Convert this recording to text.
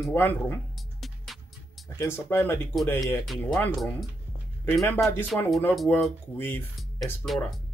One room. I can supply my decoder here in one room. Remember, this one will not work with Xplorer.